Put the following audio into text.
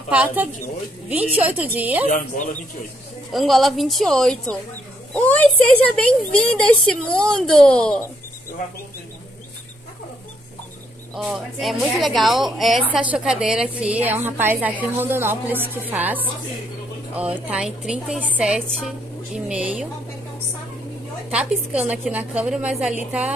Pata 28 dias. E Angola 28. Angola 28. Oi, seja bem-vinda a este mundo! Eu já coloquei. Ó, é muito legal essa chocadeira aqui. É um rapaz aqui em Rondonópolis que faz. Ó, tá em 37,5. Tá piscando aqui na câmera, mas ali tá.